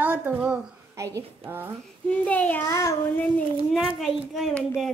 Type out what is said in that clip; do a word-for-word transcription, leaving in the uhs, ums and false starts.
너도. 알겠어. 근데요, 오늘은 이나가 이걸 만들어.